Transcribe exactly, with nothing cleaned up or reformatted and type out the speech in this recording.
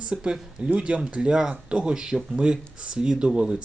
Принципи людям для того, щоб ми слідували.